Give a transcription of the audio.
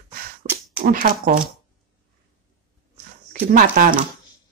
ونحرقوه كما عطانا.